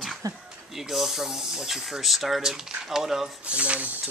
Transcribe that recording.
You go from what you first started out of and then to